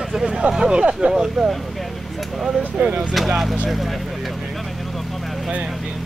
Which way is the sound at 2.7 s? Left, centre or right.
Right.